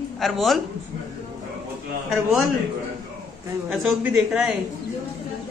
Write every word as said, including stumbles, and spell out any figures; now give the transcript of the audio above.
अरे बोल, अरे बोल, अशोक भी देख रहा है।